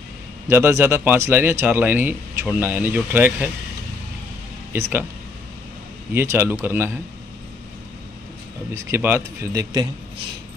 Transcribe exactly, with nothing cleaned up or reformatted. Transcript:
ज़्यादा से ज़्यादा पाँच लाइन या चार लाइन ही छोड़ना है, यानी जो ट्रैक है इसका ये चालू करना है। अब इसके बाद फिर देखते हैं।